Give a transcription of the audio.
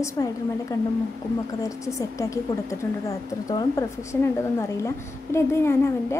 സ്പൈഡർമാന്റെ കണ്ണും മൂക്കും ഒക്കെ വരച്ച് സെറ്റാക്കി കൊടുത്തിട്ടുണ്ട് കേട്ടോ. എത്രത്തോളം പെർഫെക്ഷൻ ഉണ്ടെന്നൊന്നും അറിയില്ല. പിന്നെ ഇത് ഞാൻ അവന്റെ